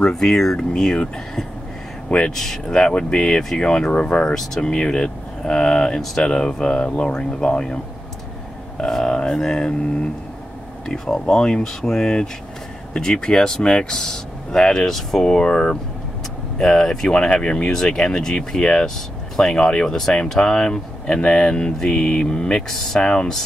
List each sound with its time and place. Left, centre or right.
0.0 s speech: centre
2.0 s speech: centre
2.3 s speech: centre
22.7 s speech: centre
22.9 s speech: centre